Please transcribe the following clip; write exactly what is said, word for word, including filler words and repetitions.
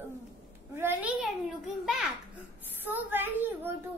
running and looking back. So when he go to